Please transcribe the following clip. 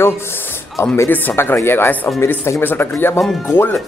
अब मेरी सटक रही है गाइस, अब मेरी सही में सटक रही है। अब हम गोल।